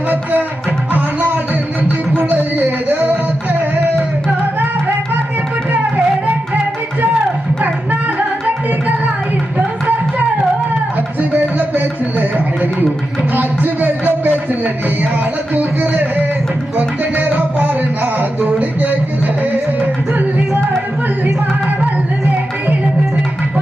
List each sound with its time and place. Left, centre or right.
0.1 s music: right
2.1 s a sound: right
3.5 s music: right
9.6 s music: right
13.3 s music: right